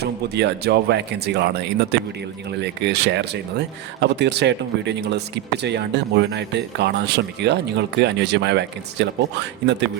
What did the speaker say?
ഏറ്റവും പുതിയ ജോബ് വാക്കൻസികളാണ് ഇന്നത്തെ വീഡിയോയിൽ നിങ്ങളിലേക്ക് ഷെയർ ചെയ്യുന്നത്. അപ്പോൾ തീർച്ചയായിട്ടും വീഡിയോ നിങ്ങൾ സ്കിപ്പ് ചെയ്യാണ്ട് മുഴുവനായിട്ട് കാണാൻ ശ്രമിക്കുക. നിങ്ങൾക്ക് അനുയോജ്യമായ വാക്കൻസി ചിലപ്പോൾ ഇന്നത്തെ.